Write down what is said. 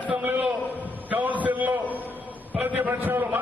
అసెంబ్లీలో, కౌన్సిల్లో ప్రతిపక్షాలు.